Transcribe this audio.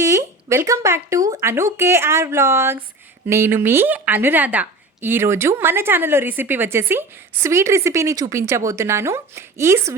Welcome back to Anu KR vlogs. నేను మీ అనురాధ. ఈరోజు మన ఛానల్లో రెసిపీ వచ్చేసి స్వీట్ రెసిపీని చూపించబోతున్నాను. ఈ